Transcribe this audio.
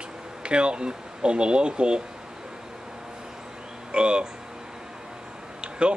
Counting on the local health.